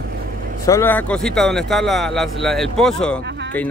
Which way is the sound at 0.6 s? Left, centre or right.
Centre.